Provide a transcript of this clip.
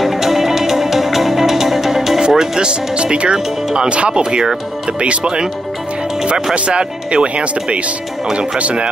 For this speaker, on top of here, the bass button, if I press that, it will enhance the bass. I'm going to press it now.